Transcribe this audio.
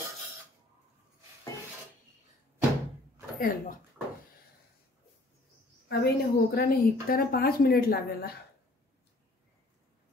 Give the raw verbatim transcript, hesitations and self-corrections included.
Yellow अब इन्हें होकरा ने हिकता ने पाँच मिनट लागेला।